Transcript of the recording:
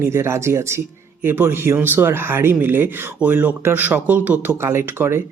নিতে রাজি আছি। এরপর হিয়নসো আর হারি মিলে ওই লোকটার সকল তথ্য কালেক্ট করে।